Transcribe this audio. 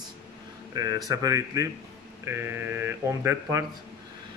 Separately on that part.